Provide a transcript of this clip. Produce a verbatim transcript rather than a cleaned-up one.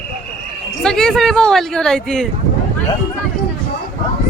सगळी सगळी मोबाईल घेऊन आहे ती.